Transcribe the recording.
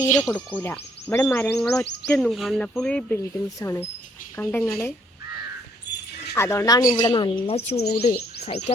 തീരെ കൊടുക്കൂല. ഇവിടെ മരങ്ങളൊറ്റൊന്നും കാണില്ല, ഫുൾ ബിൽഡിങ്സാണ് കണ്ടങ്ങൾ. അതുകൊണ്ടാണ് ഇവിടെ നല്ല ചൂട് സഹിക്കാൻ.